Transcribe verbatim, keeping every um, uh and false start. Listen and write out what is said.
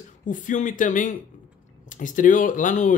O filme também estreou lá no